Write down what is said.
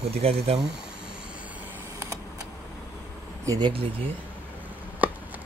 दिखा देता हूँ, ये देख लीजिए।